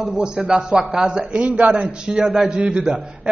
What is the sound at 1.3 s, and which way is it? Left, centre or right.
Speech, right.